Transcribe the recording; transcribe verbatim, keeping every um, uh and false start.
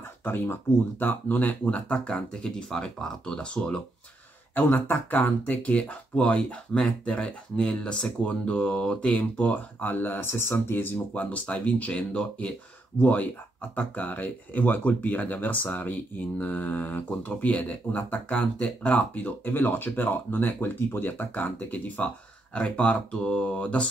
prima punta, non è un attaccante che ti fa reparto da solo. È un attaccante che puoi mettere nel secondo tempo al sessantesimo quando stai vincendo e vuoi attaccare e vuoi colpire gli avversari in uh, contropiede. Un attaccante rapido e veloce, però non è quel tipo di attaccante che ti fa reparto da solo.